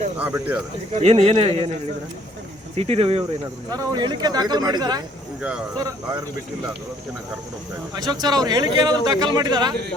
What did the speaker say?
ಹಾಂ, ಭೇಟಿ ಆದ. ಏನು ಏನು ಏನು ಹೇಳಿದ್ರ? ಸಿಟಿ ರವಿ ಅವರು ಏನಾದ್ರು? ಸರ್, ಅವ್ರು ಹೇಳಿಕೆ ದಾಖಲು ಮಾಡಿದಾರಾ? ಈಗ ಲಾಯರ್ ಬಿಟ್ಟಿಲ್ಲ ಅದು, ಅದಕ್ಕೆ ನಾನು ಕರ್ಕೊಂಡು ಹೋಗ್ತಾ ಇದ್ದೀನಿ. ಅಶೋಕ್ ಸರ್, ಅವ್ರ ಹೇಳಿಕೆ ಏನಾದ್ರು ದಾಖಲು ಮಾಡಿದಾರಾ?